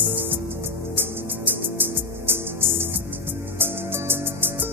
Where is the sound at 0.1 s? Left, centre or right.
Right.